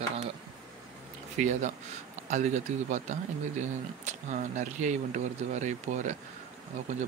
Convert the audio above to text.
தராங்க ஃப்ரீயாக தான். அதுக்கடுத்தது பார்த்தா இதுமாரி நிறைய ஈவெண்ட் வருது வேறு. இப்போ வர கொஞ்சம்.